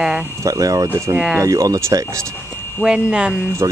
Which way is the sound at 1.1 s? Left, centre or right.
Centre.